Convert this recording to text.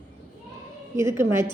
இதுக்கு மேட்ச்.